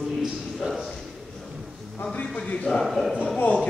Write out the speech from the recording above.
Подільський, так. Андрій Подільський. Так. Футболки.